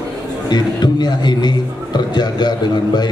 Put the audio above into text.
Di dunia ini terjaga dengan baik.